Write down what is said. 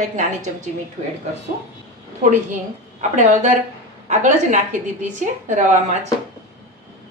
એક નાની ચમચી મીઠું એડ કરશું, થોડી હિંગ. આપણે હળદર આગળ જ નાખી દીધી છે રવામાં જ.